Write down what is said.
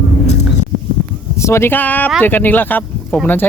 สวัสดีครับ เจอกันอีกแล้วครับ ผมนันชัย